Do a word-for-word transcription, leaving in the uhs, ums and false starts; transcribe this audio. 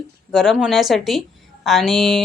गरम होण्यासाठी आणि.